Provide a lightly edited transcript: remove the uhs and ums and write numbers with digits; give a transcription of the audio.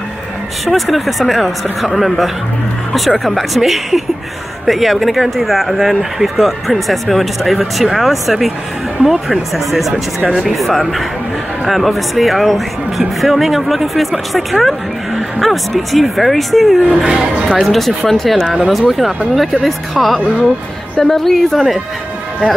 Sure, I was going to look at something else, but I can't remember. I'm sure it'll come back to me. But yeah, we're going to go and do that, and then we've got Princess Mill in just over 2 hours, so it'll be more princesses, which is going to be fun. Obviously, I'll keep filming and vlogging for you as much as I can, and I'll speak to you very soon. Guys, I'm just in Frontierland, and I was walking up, and look at this cart with all the Maries on it. They are